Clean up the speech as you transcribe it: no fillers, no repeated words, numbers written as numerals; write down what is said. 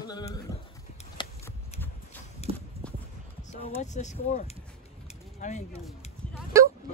So what's the score? I mean,